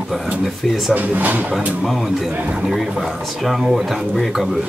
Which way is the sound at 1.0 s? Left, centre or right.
Right.